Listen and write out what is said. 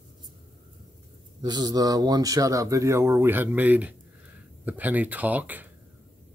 This is the one shout out video where we had made the penny talk.